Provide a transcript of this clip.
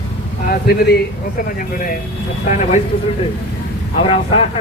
ശ്രീമതി റോസമ്മ, ഞങ്ങളുടെ സംസ്ഥാന vice president, അവർ അവസാന.